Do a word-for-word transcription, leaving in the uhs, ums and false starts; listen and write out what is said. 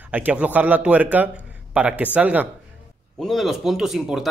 Hay que aflojar la tuerca para que salga. Uno de los puntos importantes.